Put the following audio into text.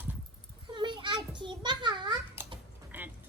ทำไมอัดคลิปอะคะ อัด